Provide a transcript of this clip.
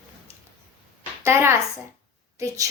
Тарасе, ти